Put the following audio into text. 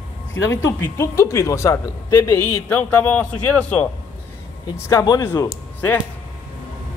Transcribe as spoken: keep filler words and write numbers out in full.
Isso aqui tava entupido, tudo entupido, moçada. T B I, então, tava uma sujeira só. A gente descarbonizou, certo?